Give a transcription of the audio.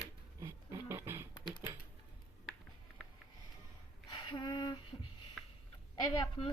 Tamam. Ev yapımı.